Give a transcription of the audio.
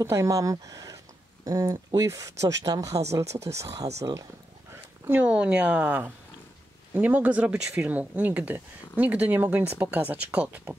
Tutaj mam with coś tam, hazel. Co to jest hazel? Niunia. Nie mogę zrobić filmu. Nigdy. Nigdy nie mogę nic pokazać. Kot po